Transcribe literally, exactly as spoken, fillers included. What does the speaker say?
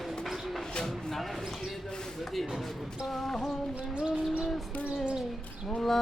নানা।